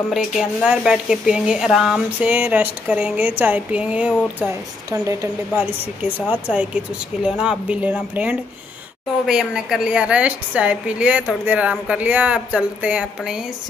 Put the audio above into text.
कमरे के अंदर बैठ के पियेंगे, आराम से रेस्ट करेंगे, चाय पियेंगे और चाय ठंडे ठंडे बारिश के साथ चाय की चुस्की लेना, आप भी लेना फ्रेंड। तो भाई हमने कर लिया रेस्ट, चाय पी लिए, थोड़ी देर आराम कर लिया। अब चलते हैं अपने।